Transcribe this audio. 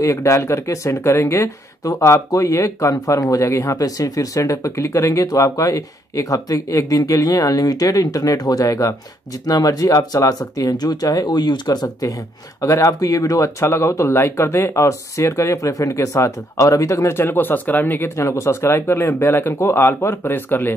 एक डायल करके सेंड करेंगे तो आपको ये कंफर्म हो जाएगा। यहाँ पे फिर सेंड पर क्लिक करेंगे तो आपका एक हफ्ते एक दिन के लिए अनलिमिटेड इंटरनेट हो जाएगा। जितना मर्जी आप चला सकते हैं, जो चाहे वो यूज कर सकते हैं। अगर आपको ये वीडियो अच्छा लगा हो तो लाइक कर दें और शेयर करें अपने फ्रेंड के साथ। और अभी तक मेरे चैनल को सब्सक्राइब नहीं किया तो चैनल को सब्सक्राइब कर लें, बेल आइकन को ऑल पर प्रेस कर लें।